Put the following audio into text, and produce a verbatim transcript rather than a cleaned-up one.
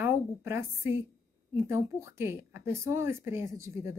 Algo para si. Então, por quê? A pessoa, a experiência de vida